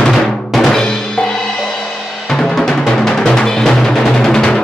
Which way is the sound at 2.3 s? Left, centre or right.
Centre.